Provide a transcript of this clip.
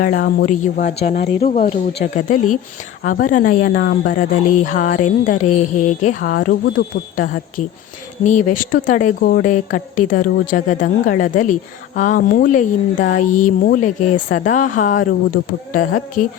ಮುರಿಯುವ ಜನರಿರುವರು ಜಗದಲಿ, ಅವರ ನಯನಾಂಬರದಲಿ ಹಾರೆಂದರೆ ಹೇಗೆ ಹಾರುವುದು ಪುಟ್ಟ ಹಕ್ಕಿ. ನೀವೆಷ್ಟು ತಡೆಗೋಡೆ ಕಟ್ಟಿದರೂ ಜಗದಂಗಳದಲಿ, ಆ ಮೂಲೆಯಿಂದ ಈ ಮೂಲೆಗೆ ಸದಾ ಹಾರುವುದು ಪುಟ್ಟ ಹಕ್ಕಿ.